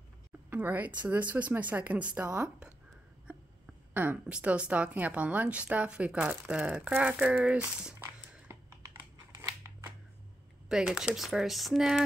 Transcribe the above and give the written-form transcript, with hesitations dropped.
All right, so this was my second stop. I'm still stocking up on lunch stuff. We've got the crackers, bag of chips for a snack.